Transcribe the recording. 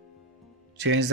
Change